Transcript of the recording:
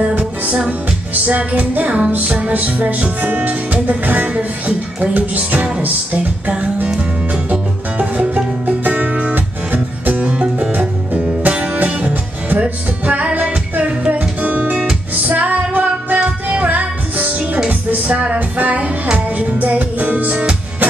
Sun, sucking down summer's fleshy fruit in the kind of heat where you just try to stay calm. Perched up high like a bird of prey, sidewalk melting right to steel. It's the start of fire hydrant days.